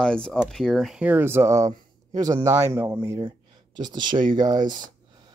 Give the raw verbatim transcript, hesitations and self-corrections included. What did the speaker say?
Up here, here's a here's a nine millimeter, just to show you guys.